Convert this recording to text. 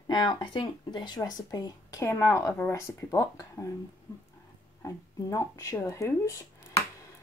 Now, I think this recipe came out of a recipe book. I'm not sure whose.